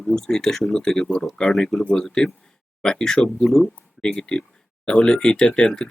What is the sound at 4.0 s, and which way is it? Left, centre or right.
Speech, centre.